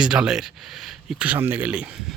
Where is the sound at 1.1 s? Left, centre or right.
Centre.